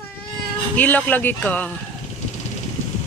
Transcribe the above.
Hilak lagi ka.